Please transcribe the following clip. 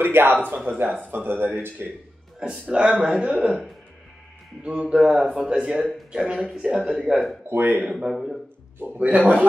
Obrigado se fantasiar. Se fantasiaria de quê? Ah, sei lá, mais da fantasia que a mina quiser, tá ligado? Coelho. Bagulho. Pô, coelho é mó.